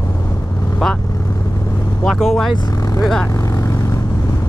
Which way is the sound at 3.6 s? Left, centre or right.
Left.